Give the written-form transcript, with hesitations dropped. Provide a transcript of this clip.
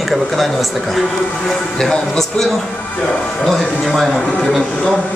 Техніка виконання ось така. Лягаємо на спину, ноги піднімаємо під прямим кутом.